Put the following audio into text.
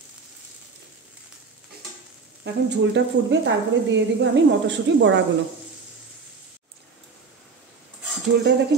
এখন ঝোলটা ফুটবে, তারপরে দিয়ে দিব আমি মটরশুঁটি বড়াগুলো। ঝোলটা দেখেন।